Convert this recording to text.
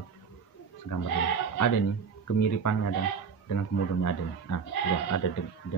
Gambar dulu. Ada nih kemiripannya ada dengan komodonya ada nih. Nah, udah ada.